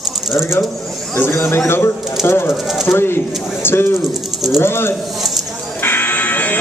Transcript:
There we go. Is it going to make it over? 4, 3, 2, 1.